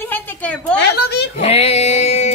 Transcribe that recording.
Gente que vos. Él lo dijo.